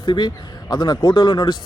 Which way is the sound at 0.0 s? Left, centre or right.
Left.